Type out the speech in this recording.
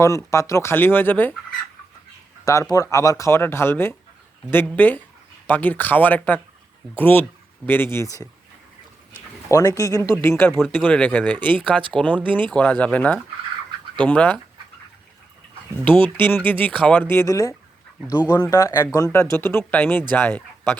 যখন পাত্র খালি হয়ে যাবে তারপর আবার খাওয়াটা ঢালবে, দেখবে পাখির খাওয়ার একটা গ্রোথ বেড়ে গিয়েছে। অনেকেই কিন্তু ডিঙ্কার ভর্তি করে রেখে দেয়, এই কাজ কোনো দিনই করা যাবে না। তোমরা 2-3 কেজি খাবার দিয়ে দিলে 2 ঘন্টা 1 ঘন্টা যতটুকু টাইমে যায় পাখি।